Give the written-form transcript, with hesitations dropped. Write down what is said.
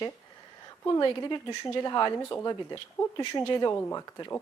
Bununla ilgili bir düşünceli halimiz olabilir. Bu düşünceli olmaktır. O